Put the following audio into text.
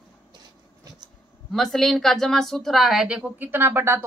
Muslin का जमा सुथरा है, देखो कितना बड़ा तो।